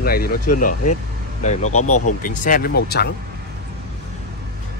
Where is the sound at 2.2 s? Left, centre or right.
Left.